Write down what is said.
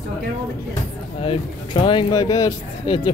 Don't get all the kids. I'm trying my best.